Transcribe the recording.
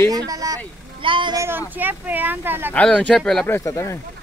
La de Don Chepe anda la Ah, de Don Chepe la presta también.